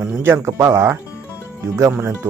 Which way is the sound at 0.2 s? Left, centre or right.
Right.